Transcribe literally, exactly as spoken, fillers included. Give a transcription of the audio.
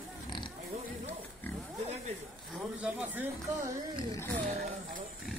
Ya más cerca, eh.